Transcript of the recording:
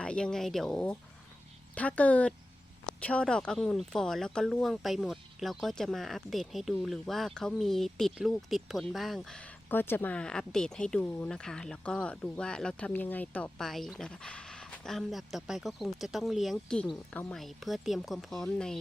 ยังไงเดี๋ยว ถ้าเกิด ช่อดอกองุ่นฝ่อแล้วก็ร่วงไปหมด เราก็จะมาอัปเดตให้ดูหรือว่าเขามีติดลูกติดผลบ้าง ก็จะมาอัปเดตให้ดูนะคะ แล้วก็ดูว่าเราทำยังไงต่อไปนะคะ ลำดับต่อไปก็คงจะต้องเลี้ยงกิ่งเอาใหม่เพื่อเตรียมความพร้อมใน